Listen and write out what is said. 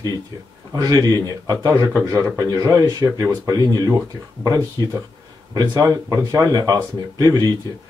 Ожирение, а также как жаропонижающее при воспалении легких, бронхитах, бронхиальной астме, плеврите.